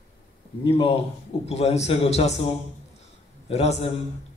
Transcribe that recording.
Mimo upływającego czasu razem.